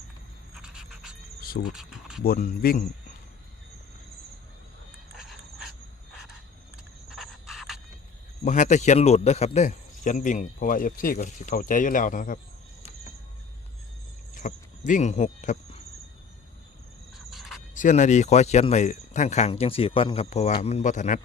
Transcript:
สูตรบนวิ่ง บ่หาแต่เขียนหลุดเด้อครับเด้อเขียนวิ่งเพราะว่า FC ก็สิเข้าใจอยู่แล้วนะครับ ครับวิ่ง6ครับ เสี้ยนนาดีขอเขียนไว้ทางข้างจังสี่ก่อนครับเพราะว่ามันบ่ถนัด